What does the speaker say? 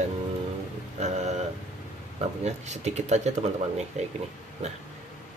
Dan lampunya sedikit aja teman-teman nih, kayak gini. Nah.